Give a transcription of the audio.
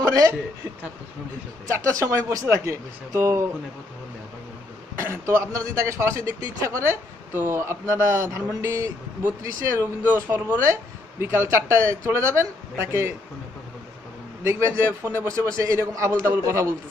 সরোবরে 4টার সময় বসে থাকে। তো ফোনে কথা বলে পাগলামি করে। তো আপনারা যদি তাকে সরাসরি দেখতে ইচ্ছা করে তো আপনারা ধানমন্ডি 32-এ রবীন্দ্র সরোবরে বিকাল 4টায় চলে যাবেন, তাকে ফোনে কথা বলতেছে পাগলামি। দেখবেন যে ফোনে বসে বসে এরকম আবল তাবল কথা বলতেছে।